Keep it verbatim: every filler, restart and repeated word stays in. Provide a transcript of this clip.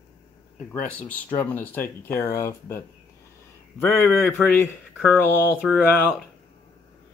Aggressive strumming is taken care of, but very, very pretty curl all throughout.